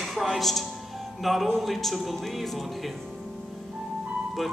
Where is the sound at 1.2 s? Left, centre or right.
Centre.